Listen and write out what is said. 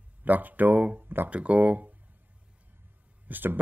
Dr. Doe, Dr. Go, Mr.